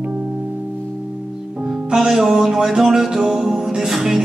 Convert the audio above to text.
Paréo noué dans le dos des fruits.